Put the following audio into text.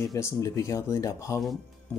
വിദ്യാഭ്യാസം ലഭിക്കാത്തതിന്റെ അഭാവം.